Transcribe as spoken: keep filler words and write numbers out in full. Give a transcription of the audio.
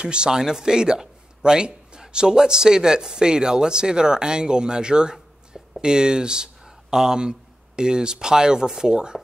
To sine of theta, right? So let's say that theta, let's say that our angle measure is, um, is pi over four.